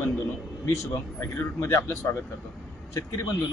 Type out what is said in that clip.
बंधूंनो, मी शुभम ॲग्रीरूटमध्ये आपलं स्वागत करतो. शेतकरी बंधूंनो.